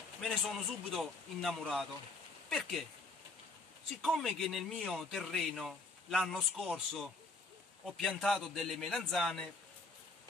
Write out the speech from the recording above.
Me ne sono subito innamorato. Perché? Siccome che nel mio terreno l'anno scorso ho piantato delle melanzane.